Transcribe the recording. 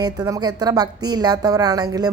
നമുക്ക് എത്ര ഭക്തിയില്ലാത്തവരാണെങ്കിലും.